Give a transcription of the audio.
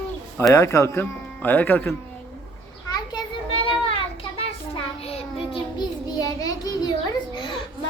Ayağa kalkın. Ayağa kalkın. Herkese merhaba arkadaşlar. Bugün biz bir yere gidiyoruz.